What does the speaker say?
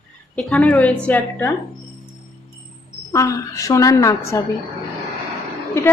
এখানে রয়েছে একটা সোনার নাকচাবি। এটা।